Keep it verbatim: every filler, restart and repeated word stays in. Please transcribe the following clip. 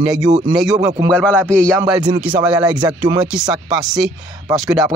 Nèg yo, nèg yo pran kou. M pral pale a peyi a, m pral di nou kisa bagay la egzakteman, kisa k pase, paske daprè.